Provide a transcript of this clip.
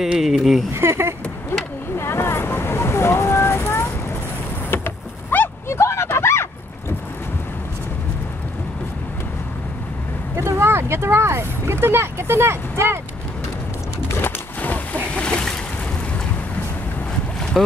Hey. You going up, Papa? Get the rod, get the rod. Get the net, get the net, Dad.